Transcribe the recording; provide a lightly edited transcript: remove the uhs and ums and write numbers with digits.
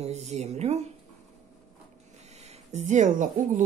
Землю. Сделала углубление.